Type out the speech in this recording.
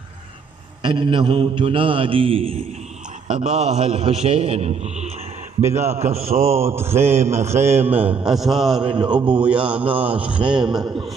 أنه تنادي أباها الحسين بذاك الصوت: خيمة خيمة أثار الأبو يا ناس خيمة.